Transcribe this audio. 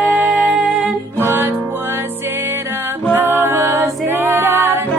What was it about? What was it about?